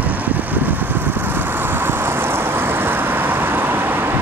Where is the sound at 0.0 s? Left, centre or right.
Right.